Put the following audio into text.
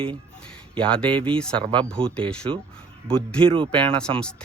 యాదేవి సర్వభూతేషు బుద్ధిరూపేణ.